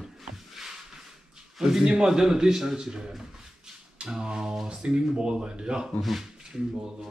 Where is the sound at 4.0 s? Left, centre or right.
Right.